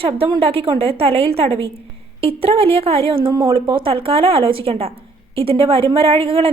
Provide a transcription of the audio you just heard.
ശബ്ദമുണ്ടാക്കിക്കൊണ്ട് തലയിൽ തടവി. ഇത്ര വലിയ കാര്യമൊന്നും മോളിപ്പോ തൽക്കാലം ആലോചിക്കണ്ട. ഇതിന്റെ വരും വരാഴികകൾ.